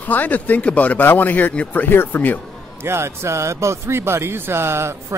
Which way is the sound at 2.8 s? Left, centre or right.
Right.